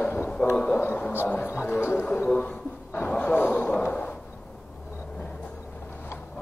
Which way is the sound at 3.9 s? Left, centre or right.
Left.